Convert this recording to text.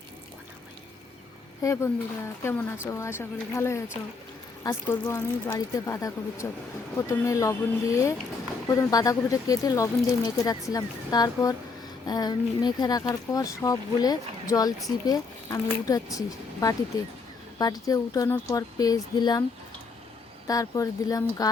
হে বন্ধুরা, কেমন আছো? আশা করি ভালোই আছো। আজ করব আমি বাড়িতে বাঁধাকপির চপ। প্রথমে লবণ দিয়ে, প্রথমে বাঁধাকপিটা কেটে লবণ দিয়ে মেখে রাখছিলাম। তারপর মেখে রাখার পর সবগুলো জল চিপে আমি উঠাচ্ছি বাটিতে। বাটিতে উঠানোর পর পেঁয়াজ দিলাম, তারপর দিলাম।